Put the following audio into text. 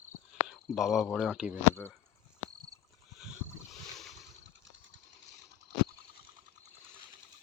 বাবা পরে আঁটি বেঁধে দেবে।